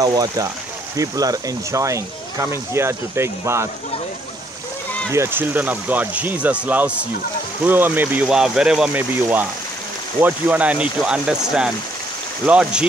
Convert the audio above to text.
Water. People are enjoying coming here to take bath. Dear children of God, Jesus loves you. Whoever maybe you are, wherever maybe you are. What you and I need to understand, Lord Jesus.